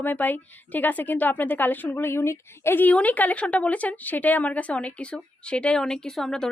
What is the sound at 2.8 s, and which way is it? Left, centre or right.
A woman's voice, left.